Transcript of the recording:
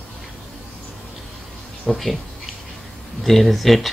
Okay, there is it.